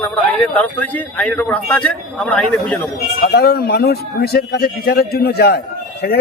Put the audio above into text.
আমরা আইনের দ্বারস্থ হয়েছি, আইনের উপর রাস্তা আছে, আমরা আইনে বুঝে নেবো। সাধারণ মানুষ পুলিশের কাছে বিচারের জন্য যায়, সে।